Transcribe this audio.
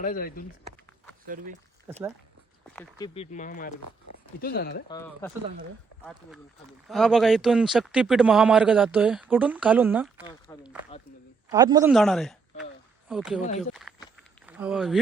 इथून. सर्वे. कसला? शक्तीपीठ महामार्ग. इथून जाणार आहे? कसं जाणार आहे? आतमधून खालून. हा बघा, इथून शक्तीपीठ महामार्ग जातोय. कुठून? खालून ना? हा, खालून आतमधून. आतमधून जाणार आहे. हा. Okay.